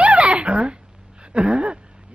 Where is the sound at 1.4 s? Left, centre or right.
Right.